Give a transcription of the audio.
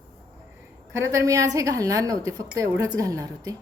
खरं तर मी आज हे घालणार नव्हते, फक्त एवढंच घालणार होते.